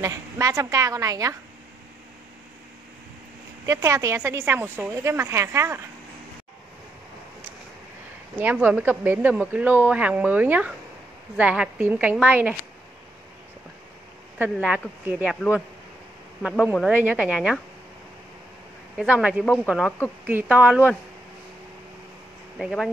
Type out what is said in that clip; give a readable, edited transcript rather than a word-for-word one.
Này, 300k con này nhá. Tiếp theo thì em sẽ đi sang một số những cái mặt hàng khác ạ. Nhà em vừa mới cập bến được một cái lô hàng mới nhá. Giả hạc tím cánh bay này. Thân lá cực kỳ đẹp luôn. Mặt bông của nó đây nhá cả nhà nhá. Cái dòng này thì bông của nó cực kỳ to luôn. Đây các bác.